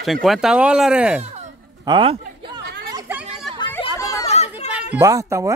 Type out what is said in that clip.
$50. ¿Ah? Basta, bueno.